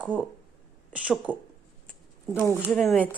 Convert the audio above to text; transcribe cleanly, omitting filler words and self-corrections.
Choco. Donc, je vais mettre